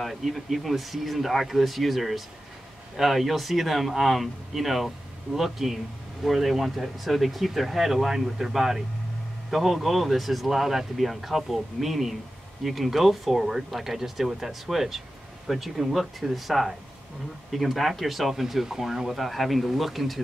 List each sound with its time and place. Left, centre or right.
0.0 s speech: centre